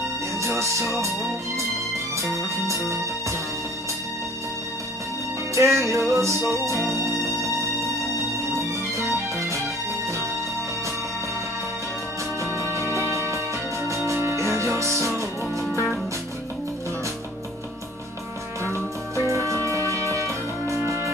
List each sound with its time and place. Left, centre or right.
0.4 s music: right
2.1 s music: right
5.5 s music: right
8.5 s music: right
12.4 s music: right
19.1 s music: right